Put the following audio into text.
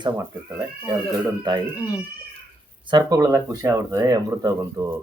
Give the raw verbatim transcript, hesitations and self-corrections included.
ಮಾಡ್ತಿರ್ತಾಳೆ ಯಾರು? ಗರುಡನ ತಾಯಿ. ಹ್ಮ್. ಸರ್ಪಗಳೆಲ್ಲ ಖುಷಿ ಆಗ್ಬಿಡ್ತದೆ, ಅಮೃತ ಬಂತು.